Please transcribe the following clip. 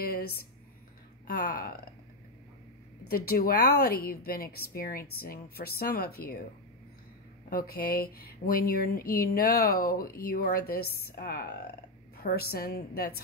Is the duality you've been experiencing for some of you, okay? When you know you are this person that's